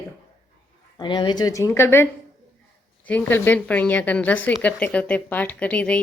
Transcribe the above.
અને હવે જો જિંકલબેન પણ અહીંયા કન રસોઈ કરતે કરતે પાઠ કરી રહી.